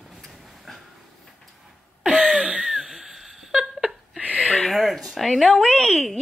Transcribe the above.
It hurts. I know, wait.